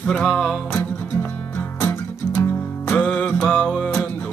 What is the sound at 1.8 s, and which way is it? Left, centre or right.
Music, left.